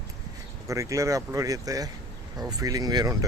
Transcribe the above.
ఒక రెగ్యులర్గా అప్లోడ్ చేస్తే ఒక ఫీలింగ్ వేరు ఉంటుంది.